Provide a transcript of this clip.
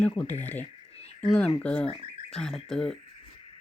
Hello കൂട്ടുകാരെ, ഇന്ന് നമുക്ക് കാലത്ത്.